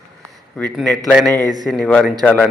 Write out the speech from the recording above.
వీటిని ఎట్లయినా వేసి నివారించాలని.